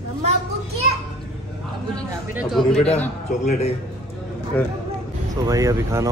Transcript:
मम्मा आपको क्या? अब्बू नहीं बेटा, चॉकलेट है। तो भाई अभी खाना।